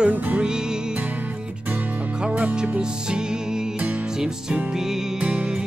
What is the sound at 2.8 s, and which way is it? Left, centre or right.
Music, centre.